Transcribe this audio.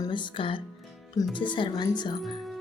नमस्कार, तुमचं सर्वांचं.